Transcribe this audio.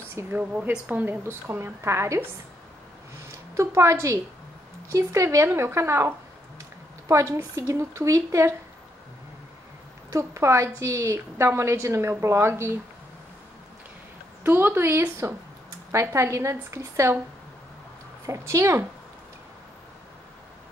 Possível, eu vou respondendo os comentários. Tu pode te inscrever no meu canal, tu pode me seguir no Twitter, tu pode dar uma olhadinha no meu blog. Tudo isso vai estar ali na descrição, certinho?